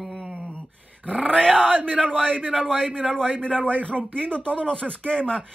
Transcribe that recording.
Real, míralo ahí, míralo ahí, míralo ahí, míralo ahí, rompiendo todos los esquemas.